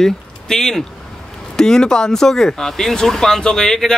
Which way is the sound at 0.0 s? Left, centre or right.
Centre.